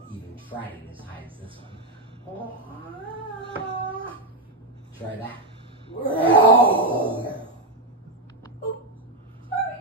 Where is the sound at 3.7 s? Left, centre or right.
Centre.